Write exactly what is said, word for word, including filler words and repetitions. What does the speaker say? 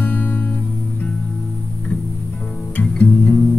(no speech)